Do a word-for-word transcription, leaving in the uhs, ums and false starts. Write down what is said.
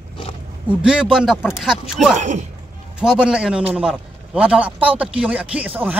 Ude ban da perkhat chua. Chua ban la eno no nomar. Ladal apau tat ki yong ya ki sa ong.